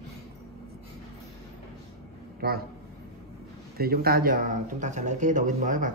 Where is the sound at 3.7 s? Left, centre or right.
Right.